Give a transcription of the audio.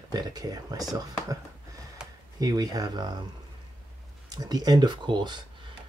Bettacare myself. Here we have at the end, of course,